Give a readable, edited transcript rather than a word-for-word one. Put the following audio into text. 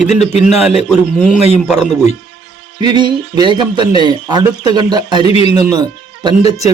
ഇതിന്റെ പിന്നാലെ ഒരു മൂങ്ങയും പറന്നുപോയി. കുരുവി വേഗം തന്നെ അടുത്ത് കണ്ട അരുവിയിൽ നിന്ന് തന്റെ